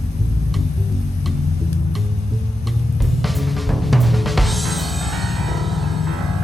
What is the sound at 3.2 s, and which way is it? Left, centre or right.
Drum kit, centre.